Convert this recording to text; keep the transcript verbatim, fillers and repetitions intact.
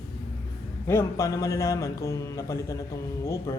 Ngayon, paano malalaman kung napalitan na tong woofer?